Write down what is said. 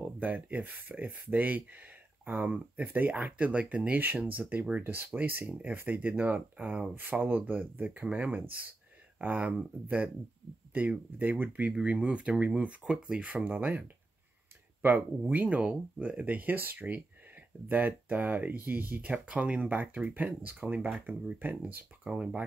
That if they acted like the nations that they were displacing, if they did not follow the commandments, that they would be removed and removed quickly from the land. But we know the history that he kept calling them back to repentance, calling back to repentance, calling back.